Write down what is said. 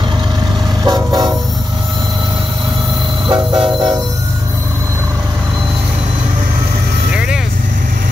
There it is.